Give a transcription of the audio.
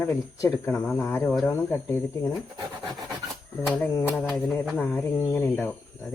വലിച്ചെടുക്കണം. ആ നാര് ഓരോന്നും കട്ട് ചെയ്തിട്ട് ഇങ്ങനെ ഇതുപോലെ ഇങ്ങനെ, അതായത് ഇതിനൊരു നാരിങ്ങനെ ഉണ്ടാവും.